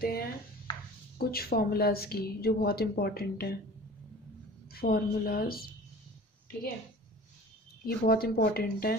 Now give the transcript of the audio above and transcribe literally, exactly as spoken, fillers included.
हैं कुछ फार्मूलाज की जो बहुत इंपॉर्टेंट हैं। फार्मूलाज, ठीक है, ये बहुत इंपॉर्टेंट है।